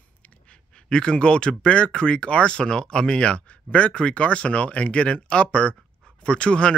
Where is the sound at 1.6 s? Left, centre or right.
Left.